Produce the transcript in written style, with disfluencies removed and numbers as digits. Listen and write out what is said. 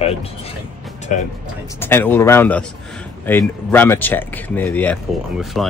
Tent all around us in Ramechhap near the airport, and we're flying.